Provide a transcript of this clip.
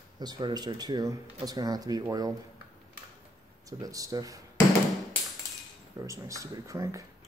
This register too, that's gonna have to be oiled. It's a bit stiff. Goes my stupid crank.